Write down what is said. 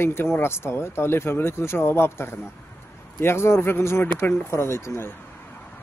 ইনকামর রাস্তা হয়, তাহলে এই ফ্যামিলির কোনো সময় অভাব থাকে না। একজনের উপরে কোনো সময় ডিপেন্ড করা যাইতো নায়।